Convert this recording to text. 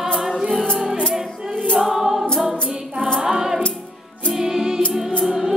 主イエスよの光、自由。